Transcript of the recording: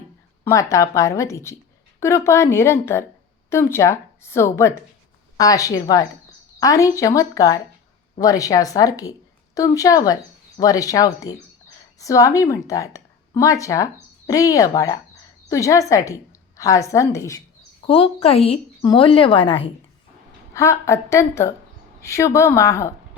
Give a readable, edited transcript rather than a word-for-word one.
माता पार्वतीची कृपा निरंतर तुमच्या सोबत. आशीर्वाद आणि चमत्कार वर्षासारखे तुमच्यावर वर्षावतील. स्वामी म्हणतात, माझ्या प्रिय बाळा, तुझ्यासाठी हा संदेश खूप काही मौल्यवान आहे. हा अत्यंत शुभ माह.